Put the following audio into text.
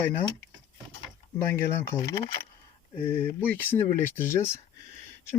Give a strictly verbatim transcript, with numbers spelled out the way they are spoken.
Kaynağından gelen kablo. Ee, bu ikisini birleştireceğiz. Şimdi